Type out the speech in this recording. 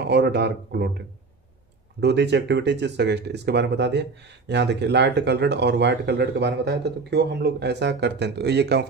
और dark cloth. Do these activities suggest, इसके बारे में बता दिए। यहाँ देखिए लाइट कलर्ड और वाइट कलर्ड के बारे में बताया था, तो क्यों हम लोग ऐसा करते हैं, तो ये।